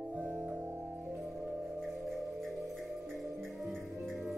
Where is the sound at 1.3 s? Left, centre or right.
Centre.